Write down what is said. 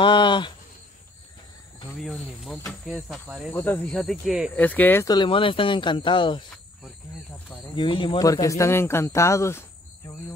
Ah. Yo vi un limón, ¿por qué desaparece? Puta, fíjate que es que estos limones están encantados. ¿Por qué desaparecen? Yo vi limones también. Porque Están encantados. Yo vi